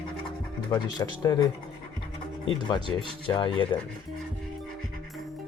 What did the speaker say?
24 i 21.